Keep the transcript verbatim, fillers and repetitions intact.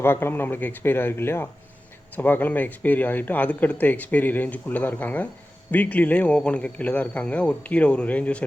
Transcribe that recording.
செவ்வாய்க்கிழமை நம்மளுக்கு எக்ஸ்பைரி ஆயிருக்கு இல்லையா? செவ்வாய்க்கிழமை எக்ஸ்பைரி ஆகிட்டு அதுக்கடுத்த எக்ஸ்பைரி ரேஞ்சுக்குள்ளே தான் இருக்காங்க. வீக்லிலேயும் ஓப்பனுக்கு கீழே தான் இருக்காங்க. ஒரு கீழே ஒரு ரேஞ்சும் செட்.